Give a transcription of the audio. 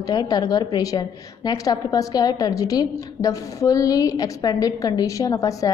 हैं turgor pressure. Next आपके पास क्या है, turgidity, the fully expanded condition of a